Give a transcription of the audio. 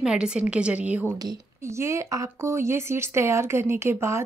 Medicine के ज़रिए होगी। ये आपको ये सीड्स तैयार करने के बाद।